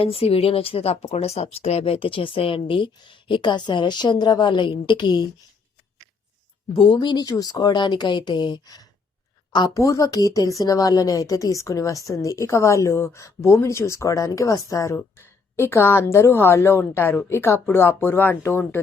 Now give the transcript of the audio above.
Friends, ఈ video నచ్చితే తప్పకుండా సబ్స్క్రైబ్ అయితే చేసేయండి. ఇక శరత్చంద్ర వాళ్ళ ఇంటికి భూమిని చూసుకోవడానికైతే అపూర్వకి తెలిసిన వాళ్ళని అయితే తీసుకుని వస్తుంది. ఇక వాళ్ళు భూమిని చూసుకోవడానికి వస్తారు. ఇక అందరూ హాల్లో ఉంటారు. ఇక అప్పుడు అపూర్వ అంటూ ఉంటుంది.